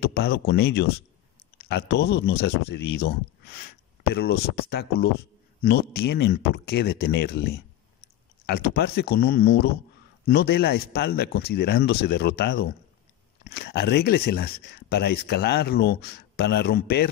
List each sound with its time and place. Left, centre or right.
0.0 s speech: left